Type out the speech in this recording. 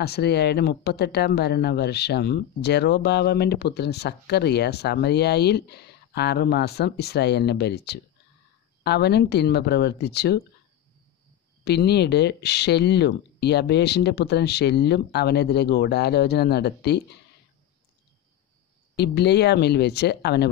അസറിയായുടെ 38-ാം ഭരണവർഷം ജെറോബാവാമിന്റെ പുത്രൻ സക്കറിയ സമരിയായിൽ 6 മാസം ഇസ്രായേലിനെ ഭരിച്ചു. അവനും തിന്മ പ്രവർത്തിച്ചു. പിന്നീട് ഷെല്ലും, യബേഷിന്റെ പുത്രൻ ഷെല്ലും അവനെതിരെ ഗൂഢാലോചന നടത്തി ഇബ്ലെയാമിൽ വെച്ച് അവനെ